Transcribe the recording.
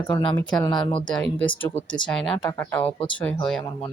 কারণে আমি খেলনার মধ্যে আর ইনভেস্টও করতে চাই না, টাকাটা অপচয় হয় আমার মনে।